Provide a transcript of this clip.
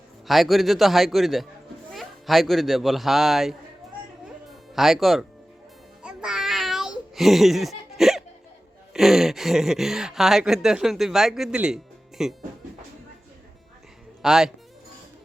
High করে দে তো, high করে দে, হাই করে দে, বল হাই, হাই কর। হাই করতে বললাম, তুই বাই করে দিলি। আয়।